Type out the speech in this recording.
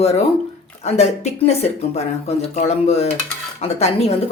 வரும். அந்த திக்னஸ் இருக்கும் பாருங்க, கொஞ்சம் குழம்பு அந்த தண்ணி வந்து.